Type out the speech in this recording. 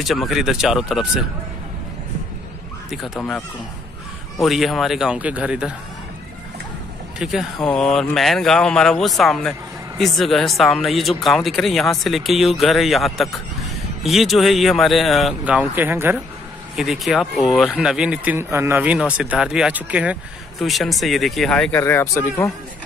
चमक रही इधर चारों तरफ से, दिखाता हूँ मैं आपको। और ये हमारे गांव के घर इधर, ठीक है। और मेन गांव हमारा वो सामने इस जगह है, सामने ये जो गांव दिख रहे हैं यहाँ से लेके ये घर है यहाँ तक, ये जो है ये हमारे गांव के हैं घर, ये देखिए आप। और नवीन और सिद्धार्थ भी आ चुके हैं ट्यूशन से, ये देखिए हाय कर रहे हैं आप सभी को।